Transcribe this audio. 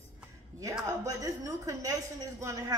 Yeah, but this new connection is going to have